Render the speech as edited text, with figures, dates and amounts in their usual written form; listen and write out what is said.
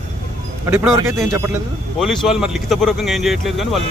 అంటే ఇప్పటివరకు అయితే ఏం చెప్పట్లేదు కదా? పోలీసు వాళ్ళు మరి లిఖితపూర్వకంగా ఏం చేయట్లేదు, కానీ వాళ్ళు.